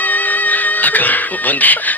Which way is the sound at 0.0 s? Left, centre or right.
Left.